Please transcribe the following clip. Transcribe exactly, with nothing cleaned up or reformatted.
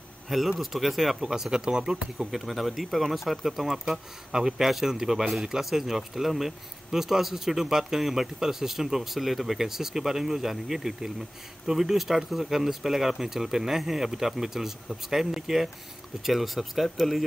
Hello दोस्तों, कैसे हैं आप लोग? आशा करता हूँ आप लोग ठीक होंगे। तो मेरा नाम है दीपक और मैं स्वागत करता हूँ आपका आपके प्यारे channel Deepak biology classes job stellar में। दोस्तों आज इस वीडियो में बात करेंगे multiple assistant professor related vacancies के बारे में और जानेंगे डिटेल में। तो वीडियो स्टार्ट करने से पहले अगर आप मेरे चैनल पर नए हैं, अभी तक आपने मेरे चैनल को सब्सक्राइब नहीं किया है तो चैनल को सब्सक्राइब कर लीजिए।